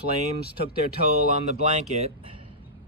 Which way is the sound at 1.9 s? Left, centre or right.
Centre.